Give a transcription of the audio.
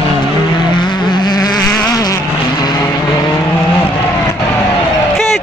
Che